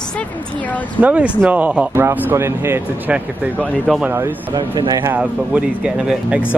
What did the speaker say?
70-year-olds. No, it's not. Ralph's gone in here to check if they've got any dominoes. I don't think they have, but Woody's getting a bit excited.